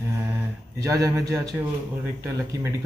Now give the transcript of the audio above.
এজাজ আহমেদ যে আছে, ওর একটা লাকি মেডিকেল।